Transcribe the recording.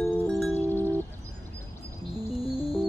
(no speech)